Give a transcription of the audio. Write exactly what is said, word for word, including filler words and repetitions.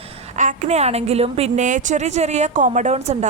Acne ആണെങ്കിലും പിന്നെ ചെറിയ ചെറിയ കോമഡോൺസ് ഉണ്ടാവും.